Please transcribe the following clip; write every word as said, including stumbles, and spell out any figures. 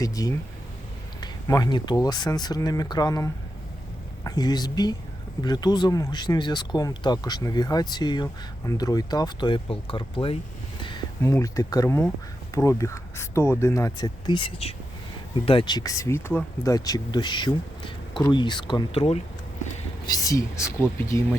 Сидінь, магнітола з сенсорним екраном, U S B, Bluetooth, гучним зв'язком, також навігацією, Android Auto, Apple CarPlay, мультикермо, пробіг сто одинадцять тисяч, датчик світла, датчик дощу, круїз-контроль, всі склопідіймачі.